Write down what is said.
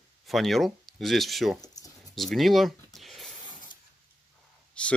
фанеру. Здесь все сгнило. С